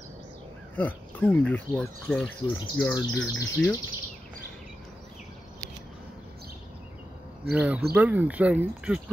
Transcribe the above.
Huh, coon just walked across the yard there. Did you see it? Yeah, for better than 7, just